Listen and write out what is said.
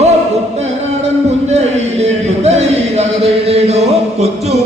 കുട്ടനാടൻ പുഞ്ചയിലെ കൊച്ചു.